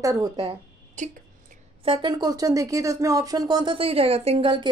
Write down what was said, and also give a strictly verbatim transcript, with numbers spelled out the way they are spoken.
होता है। ठीक, सेकंड क्वेश्चन देखिए तो इसमें ऑप्शन कौन सा सही हो जाएगा, सिंगल।